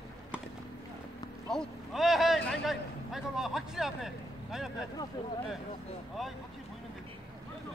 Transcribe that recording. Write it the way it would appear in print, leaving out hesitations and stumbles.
아웃. 에이, 라인, 라인. 아이, 그럼 확실히 앞에. 라인 앞에. 네. 아이, 확실히 보이는데.